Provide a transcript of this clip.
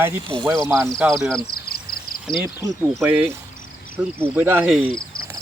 ที่ปลูกไว้ประมาณ 9 เดือน อันนี้เพิ่งปลูกไปได้